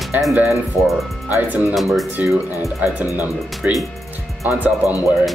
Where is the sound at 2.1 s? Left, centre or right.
Right.